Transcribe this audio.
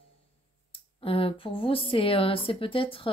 Pour vous, c'est peut-être...